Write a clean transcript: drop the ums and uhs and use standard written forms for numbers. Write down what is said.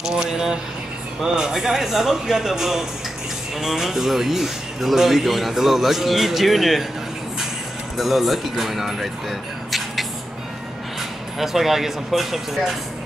Boy, you know. I love you got that little. The little Yeet. The little Yeet going on. The little Lucky. Yeet Junior. The little Lucky going on right there. That's why I gotta get some push-ups in.